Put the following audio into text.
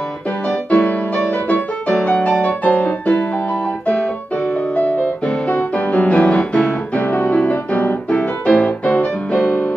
(no speech)